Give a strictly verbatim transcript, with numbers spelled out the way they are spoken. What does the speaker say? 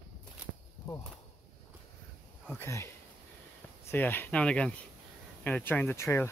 Oh, okay. So yeah, now and again, I'm gonna join the trail.